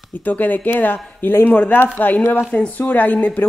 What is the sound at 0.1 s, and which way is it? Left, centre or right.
A woman's voice, left.